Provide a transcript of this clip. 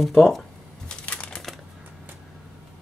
Un po'.